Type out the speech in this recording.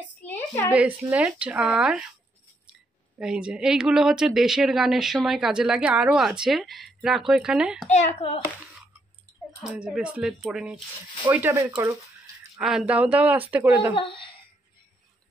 Bracelet. আর এই যে এইগুলো হচ্ছে দেশের গানের সময় কাজে লাগে। আরও আছে, রাখো এখানে। এই যে ব্রেসলেট পরে নিচ্ছে, ওইটা বের করো। আর দাও দাও, আস্তে করে দাও।